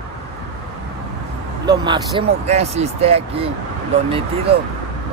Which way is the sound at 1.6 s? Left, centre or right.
Centre.